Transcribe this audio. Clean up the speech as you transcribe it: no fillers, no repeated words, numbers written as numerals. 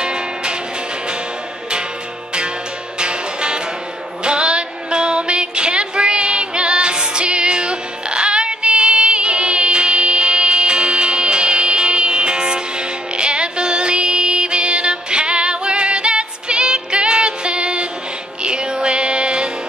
One moment can bring us to our knees and believe in a power that's bigger than you and